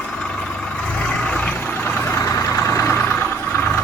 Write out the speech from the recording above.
(no speech)